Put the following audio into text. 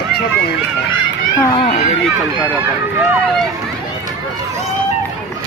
अच्छा पॉइंट था। हाँ, अगर ये चलता रहता है।